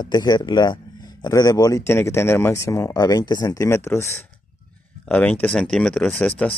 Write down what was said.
Tejer la red de boli tiene que tener máximo a 20 centímetros, a 20 centímetros estas.